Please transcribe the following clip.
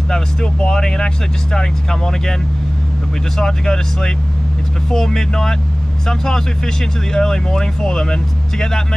They were still biting and actually just starting to come on again, but we decided to go to sleep. It's before midnight. Sometimes we fish into the early morning for them, and to get that many